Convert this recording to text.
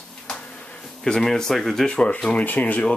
Because I mean, it's like the dishwasher. When we change the old